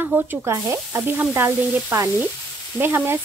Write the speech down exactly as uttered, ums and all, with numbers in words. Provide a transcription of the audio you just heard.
हो चुका है। अभी हम डाल देंगे पानी। मैं हमें।